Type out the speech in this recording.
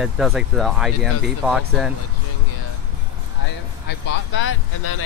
It does like the IDM beatbox in. Glitching, yeah. I bought that and then